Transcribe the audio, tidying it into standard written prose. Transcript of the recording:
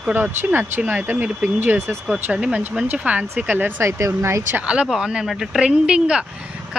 కూడా వచ్చి నచ్చిన అయితే మీరు పింగ్ చేసేసుకోవచ్చు అండి. మంచి మంచి ఫ్యాన్సీ కలర్స్ అయితే ఉన్నాయి, చాలా బాగున్నాయి అనమాట. ట్రెండింగ్గా.